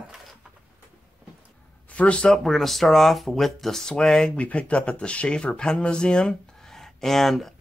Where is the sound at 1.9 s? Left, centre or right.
Left.